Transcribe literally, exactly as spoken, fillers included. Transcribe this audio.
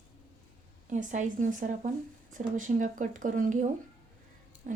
या साईजनुसार आपण सर्व शेंगा कट करून घेऊ.